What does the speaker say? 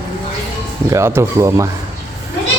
Nkawd ob tug hluas mas.